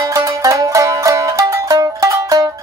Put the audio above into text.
(no speech)